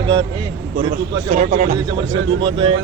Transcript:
नेतृत्वाच्या बाबतीमध्ये त्याच्यामध्ये दुमत आहे.